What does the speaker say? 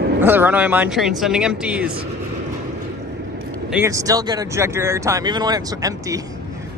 The runaway mine train sending empties. You can still get ejector airtime even when it's empty.